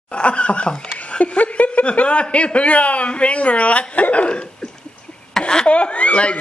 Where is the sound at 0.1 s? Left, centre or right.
Left.